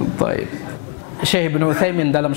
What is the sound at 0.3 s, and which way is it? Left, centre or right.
A man's voice, centre.